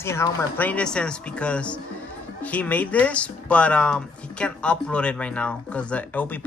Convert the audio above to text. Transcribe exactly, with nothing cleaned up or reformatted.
How am I playing this? And it's because he made this, but um, he can't upload it right now because the L B P.